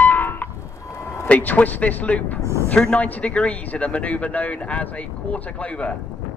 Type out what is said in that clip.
They twist this loop through 90 degrees in a maneuver known as a quarter clover.